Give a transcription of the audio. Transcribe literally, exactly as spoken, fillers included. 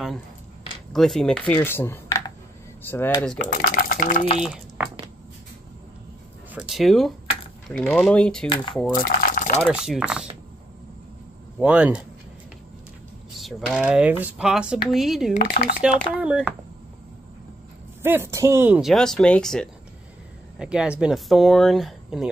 On Gliffy McPherson. So that is going to be three for two. Three normally, two for water suits. One. Survives possibly due to stealth armor. fifteen just makes it. That guy's been a thorn in the